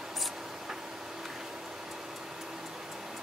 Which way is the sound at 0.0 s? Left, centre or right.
Centre.